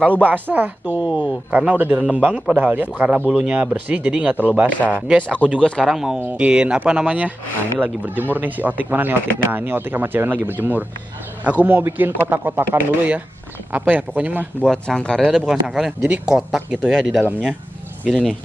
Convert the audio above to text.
Terlalu basah tuh, karena udah direndam banget padahal ya. Karena bulunya bersih jadi nggak terlalu basah. Guys, aku juga sekarang mau bikin apa namanya? Nah, ini lagi berjemur nih si Otik, mana nih Otiknya? Ini Otik sama cewek lagi berjemur. Aku mau bikin kotak-kotakan dulu ya. Apa ya, pokoknya mah buat sangkarnya, ada bukan sangkarnya. Jadi kotak gitu ya di dalamnya. Gini nih.